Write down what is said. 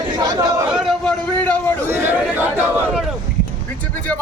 వాడెవ్వడు వీడెవ్వడు పిచ్చి పిచ్చి.